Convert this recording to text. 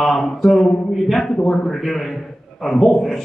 So we adapted the work we were doing on Pollfish.